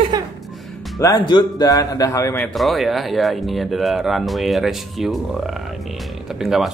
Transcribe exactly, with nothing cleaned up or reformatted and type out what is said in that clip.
Lanjut, dan ada H W Metro ya. Ya ini adalah Runway Rescue. Wah, ini tapi nggak masuk.